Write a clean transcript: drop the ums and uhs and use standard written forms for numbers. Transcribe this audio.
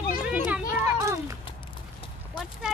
Remember, what's that?